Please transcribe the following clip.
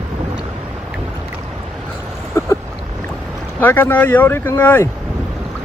Thôi Khanh ơi, vô đi cưng ơi.